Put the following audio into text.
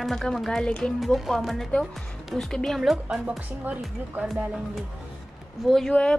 का मंगाया, लेकिन वो कॉमन है तो उसके भी हम लोग अनबॉक्सिंग और रिव्यू कर डालेंगे। वो जो है।